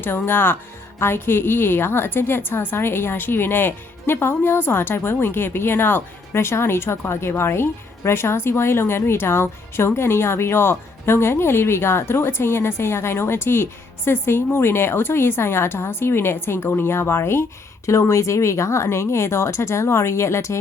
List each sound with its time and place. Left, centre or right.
0.0 s a woman's voice: left
18.1 s speech: left